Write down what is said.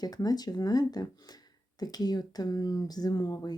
Як наче, знаєте, такий от зимовий.